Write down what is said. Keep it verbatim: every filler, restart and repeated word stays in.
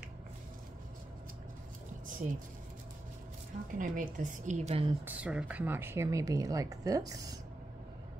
Let's see. How can I make this even sort of come out here, maybe like this?